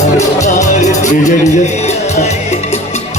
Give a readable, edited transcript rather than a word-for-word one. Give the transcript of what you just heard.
DJ DJ.